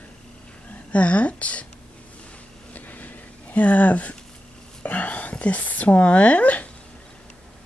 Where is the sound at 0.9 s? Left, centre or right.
Left.